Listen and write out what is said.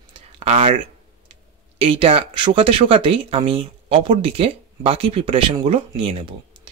আর এইটা শুকাতে শুকাতেই আমি অপর দিকে বাকি প্রিপারেশনগুলো নিয়ে নেব।